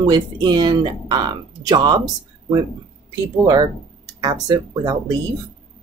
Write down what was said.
Within jobs, when people are absent without leave.